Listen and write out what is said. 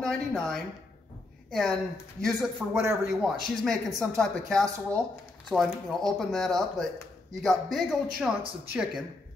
$99 and use it for whatever you want. She's making some type of casserole, so I open that up, but you got big old chunks of chicken.